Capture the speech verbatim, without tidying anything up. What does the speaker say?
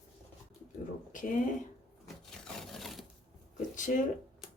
이렇게 끝을.